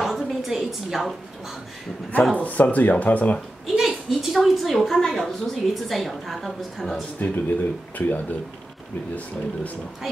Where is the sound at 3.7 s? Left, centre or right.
Centre.